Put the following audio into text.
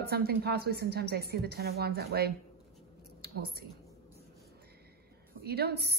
Something possibly. Sometimes I see the Ten of Wands that way. We'll see. You don't